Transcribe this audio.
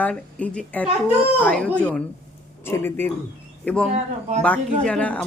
আর এই যে এত আয়োজন ছেলেদের এবং বাকি যারা।